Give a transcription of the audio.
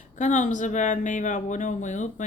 Kanalımızı beğenmeyi ve abone olmayı unutmayın.